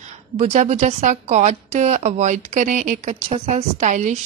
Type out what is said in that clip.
बुझा बुझा सा कॉट अवॉइड करें, एक अच्छा सा स्टाइलिश।